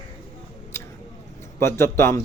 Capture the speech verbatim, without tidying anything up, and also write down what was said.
পর্যাপ্ত আম।